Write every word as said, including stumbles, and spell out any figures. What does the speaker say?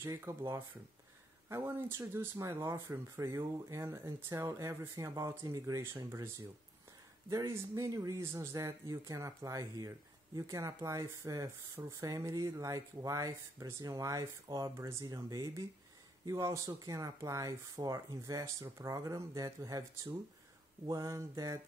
Jacob Law Firm. I want to introduce my law firm for you and, and tell everything about immigration in Brazil. There is many reasons that you can apply here. You can apply uh, through family, like wife, Brazilian wife, or Brazilian baby. You also can apply for investor program that we have two. One that